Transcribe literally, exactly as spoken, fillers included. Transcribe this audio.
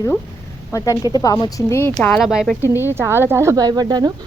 మొత్తానికైతే పాము వచ్చింది, చాలా భయపెట్టింది, చాలా చాలా భయపడ్డాను.